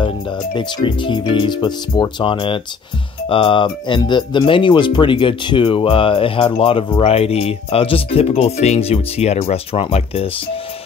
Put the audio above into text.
And big screen TVs with sports on it. And the menu was pretty good too. It had a lot of variety, just typical things you would see at a restaurant like this.